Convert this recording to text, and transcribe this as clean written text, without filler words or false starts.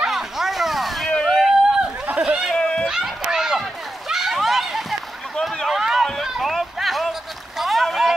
Komm, komm, komm!